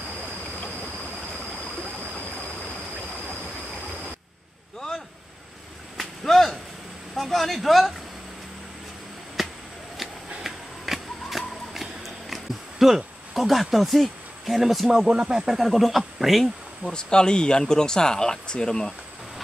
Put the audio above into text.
Dul. Dul. Tonggo nih, Dul. Dul, kok gatel sih? Kayaknya masih mau gona peper kan godong epring. Mur sekalian godong salak sih remah.